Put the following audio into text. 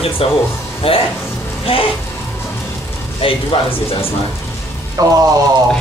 Jetzt da hoch. Hä? Hä? Ey, du wartest jetzt erstmal. Oh.